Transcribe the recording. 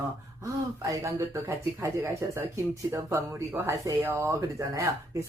아, 빨간 것도 같이 가져가셔서 김치도 버무리고 하세요. 그러잖아요. 그래서